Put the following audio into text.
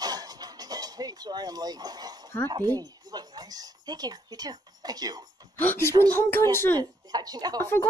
Hey, sorry I'm late. Happy. You look nice. Thank you. You too. Thank you. He's wearing the homecoming suit. How'd you know? I forgot.